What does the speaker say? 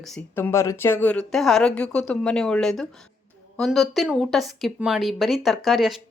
ತುಂಬ ರುಚಿಯಾಗೂ ಇರುತ್ತೆ, ಆರೋಗ್ಯಕ್ಕೂ ತುಂಬಾ ಒಳ್ಳೆಯದು. ಒಂದೊತ್ತಿನ ಊಟ ಸ್ಕಿಪ್ ಮಾಡಿ ಬರೀ ತರಕಾರಿ ಅಷ್ಟು.